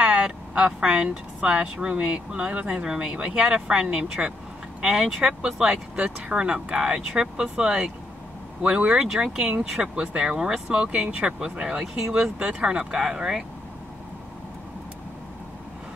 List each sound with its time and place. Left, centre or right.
0.0 s a woman's voice: centre
5.9 s speech: right
10.9 s speech: right; by 13.4 s centre